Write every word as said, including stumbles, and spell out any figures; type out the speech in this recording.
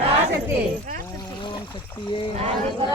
ஓம் சக்தியே.